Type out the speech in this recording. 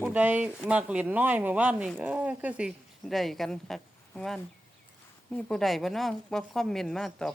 ผู้ใดมักเล่นน้อยเมื่อวานนี่โอ้ยคือสิได้กันคักเมื่อวาน มีผู้ใดบ่เนาะบ่คอมเมนต์มาตอบ